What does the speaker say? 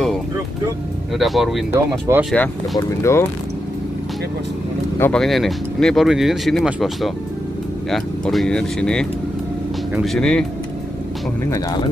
Ini udah power window Mas Bos ya, udah power window. Oh, pakainya ini. Ini power window-nya di sini Mas Bos tuh. Ya, power window-nya di sini. Yang di sini, oh ini nggak nyala.